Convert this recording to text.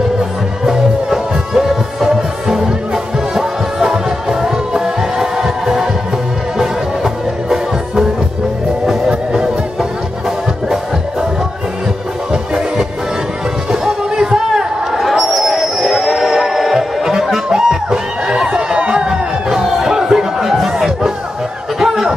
¿Cómo dice? ¡Eso, compadre! ¡Ahora sí, compadre! ¡Vámonos!